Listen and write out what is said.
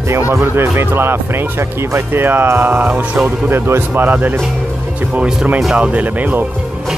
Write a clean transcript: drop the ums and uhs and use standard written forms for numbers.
Tem um bagulho do evento lá na frente, aqui vai ter um show do QD2 parado ele, tipo, o instrumental dele, é bem louco.